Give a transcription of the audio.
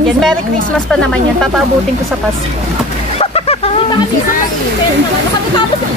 Yan, Merry Christmas pa naman yan. Papaabutin ko sa Pasko. Hindi pa kami. Nakatapos.